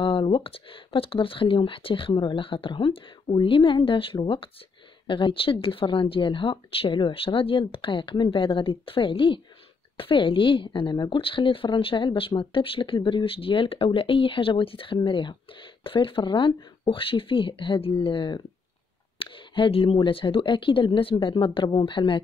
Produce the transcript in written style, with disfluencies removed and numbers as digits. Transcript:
الوقت فتقدر تخليهم حتى يخمروا على خاطرهم، واللي ما عندهاش الوقت غادي تشد الفران ديالها تشعلو 10 ديال الدقائق، من بعد غادي تطفي عليه. أنا ما قلتش خلي الفران شاعل باش ما طيبش لك البريوش ديالك اولا اي حاجة بغيتي تخمريها. طفي الفران وخشي فيه هاد المولات هادو. أكيد البنات من بعد ما تضربوهم بحال ما.